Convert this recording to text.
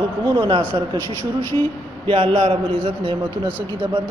حکمونو نه سرکشي شروع شي، بیا الله رب العزت نعمتونه سکی د بنده.